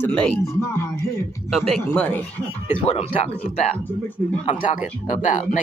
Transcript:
To make money is what I'm talking about. I'm talking about.